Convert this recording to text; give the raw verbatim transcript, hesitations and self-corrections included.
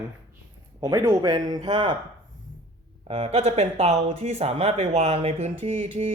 ผมให้ดูเป็นภาพ ก็จะเป็นเตาที่สามารถไปวางในพื้นที่ที่